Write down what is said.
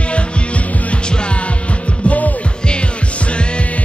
You could drive the Pope insane.